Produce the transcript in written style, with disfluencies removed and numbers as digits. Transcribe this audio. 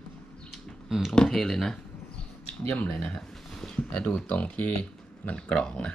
โอเคเลยนะ เยี่ยมเลยนะฮะ แล้วดูตรงที่มันกรองนะ